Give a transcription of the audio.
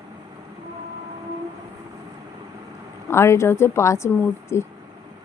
আর এটা হচ্ছে পাঁচ মূর্তি।